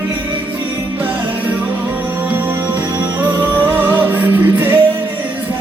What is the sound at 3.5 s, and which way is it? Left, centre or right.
Music, right.